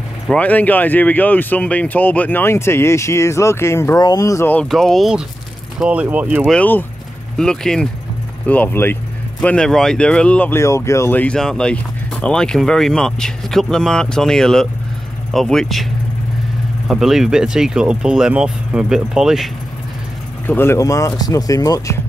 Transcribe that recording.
Right then, guys, here we go. Sunbeam Talbot 90. Here she is looking bronze or gold, call it what you will. Looking lovely. When they're right, they're a lovely old girl, these, aren't they? I like them very much. There's a couple of marks on here, look, of which I believe a bit of T-cut will pull them off, or a bit of polish. A couple of little marks, nothing much.